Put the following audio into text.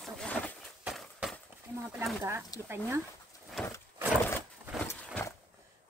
So, yung mga palangga, kita nyo?